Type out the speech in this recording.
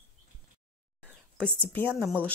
Постепенно малыши